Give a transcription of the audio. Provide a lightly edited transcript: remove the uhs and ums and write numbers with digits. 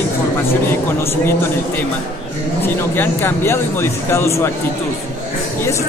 Información y de conocimiento en el tema, sino que han cambiado y modificado su actitud. Y eso